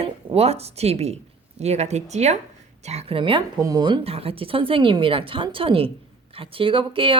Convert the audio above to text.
Watch TV. 이해가 됐지요? 자, 그러면 본문 다 같이 선생님이랑 천천히 같이 읽어볼게요.